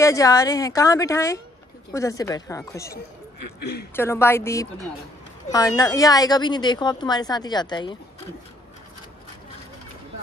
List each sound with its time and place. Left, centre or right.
0.0 s a woman's voice: centre
3.3 s a sound: left
3.9 s a woman's voice: centre